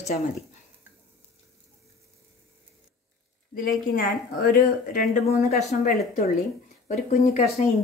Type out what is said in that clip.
വെച്ചാൽ മതി. ഇതിലേക്ക് ഞാൻ ഒരു 2-3 കഷ്ണം വെളുത്തുള്ളി, ഒരു കുഞ്ഞു കഷ്ണം.